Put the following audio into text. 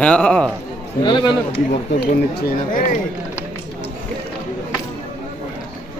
কি বক্তব্য নিচ্ছে এনার কাছে।